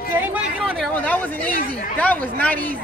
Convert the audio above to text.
Can anybody get on there? Oh, that wasn't easy. That was not easy.